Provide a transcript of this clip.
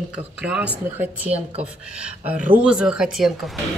Красных оттенков, розовых оттенков.